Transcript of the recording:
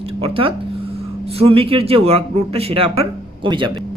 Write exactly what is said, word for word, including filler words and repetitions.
অর্থাৎ শ্রমিকের যে ওয়ার্কলোডটা সেটা আপনার কমে যাবে।